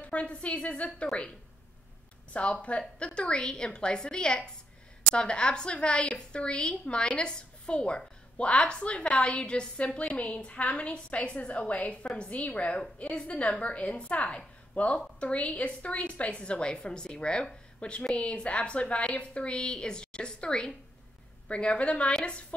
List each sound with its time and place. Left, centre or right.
0.0 s a woman's voice: left
2.3 s a woman's voice: left